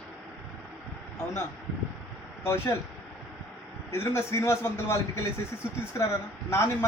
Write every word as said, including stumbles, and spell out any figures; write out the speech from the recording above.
అవునా కౌశల్, ఎదురుగా శ్రీనివాస్ వంకల్ వాళ్ళ ఇంటికి వెళ్ళేసేసి సుత్తి తీసుకురారా నాని.